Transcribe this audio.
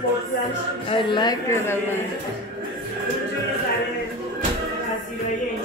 I like it a lot.